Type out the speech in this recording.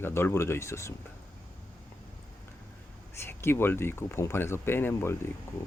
널브러져 있었습니다. 새끼 벌도 있고 봉판에서 빼낸 벌도 있고.